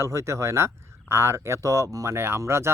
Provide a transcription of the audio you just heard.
হইতে হয় না। আর এত মানে আমরা যা।